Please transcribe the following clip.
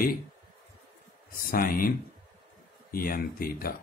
Sin n theta.